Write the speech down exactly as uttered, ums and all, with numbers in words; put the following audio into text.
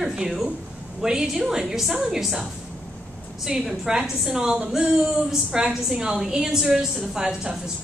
Interview, what are you doing? You're selling yourself. So you've been practicing all the moves, practicing all the answers to the five toughest